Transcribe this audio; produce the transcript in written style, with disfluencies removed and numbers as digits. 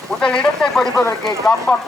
முதல் இடத்தை படிப்பதற்கு கம்பம்.